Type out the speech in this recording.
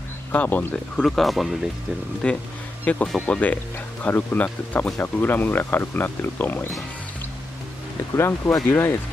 カーボンで、フルカーボンでできてるんで、結構そこで軽くなって、多分 100g ぐらい軽くなってると思います。で、クランクはデュラエース。